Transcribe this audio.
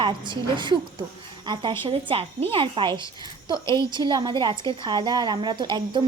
আর ছিল শুক্তো, আর তার সাথে চাটনি আর পায়েস। তো এই ছিল আমাদের আজকের খাওয়া দাওয়া। আর আমরা তো একদম।